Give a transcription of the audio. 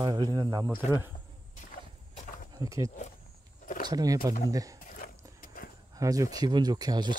열리는 나무들을 이렇게 촬영해 봤는데 아주 기분 좋게 아주.